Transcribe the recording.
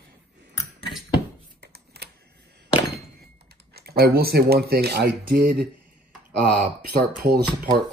I will say one thing. I did start pulling this apart.